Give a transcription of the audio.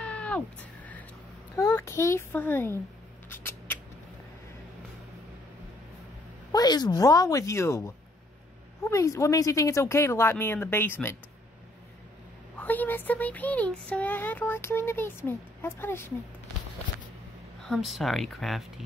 Out! Okay, fine. What is wrong with you? What makes you think it's okay to lock me in the basement? Well, you messed up my painting, so I had to lock you in the basement as punishment. I'm sorry, Crafty.